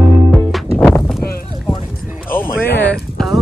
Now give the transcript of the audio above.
Oh my God.